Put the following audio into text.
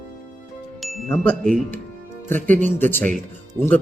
Number 8, threatening the child. உங்கள்